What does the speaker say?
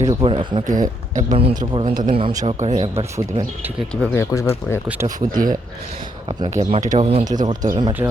এর উপর আপনাকে একবার মন্ত্র পড়বেন, তাদের নাম সহকারে একবার ফু দেবেন। ঠিক কীভাবে 21 বার পরে 21টা ফু দিয়ে আপনাকে মাটিটা অভিমন্ত্রিত করতে হবে। মাটিটা।